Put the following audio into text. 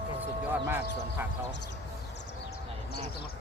สุดยอดมากสวนผักเขา ใหญ่มาก